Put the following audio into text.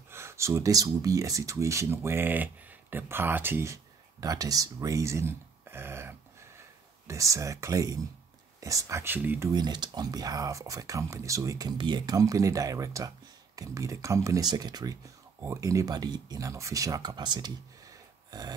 So this will be a situation where the party that is raising this claim is actually doing it on behalf of a company. So it can be a company director, can be the company secretary, or anybody in an official capacity.